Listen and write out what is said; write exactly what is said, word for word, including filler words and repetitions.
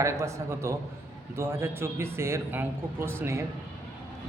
আরেকবার স্বাগত। দু হাজার চব্বিশের অঙ্ক প্রশ্নের।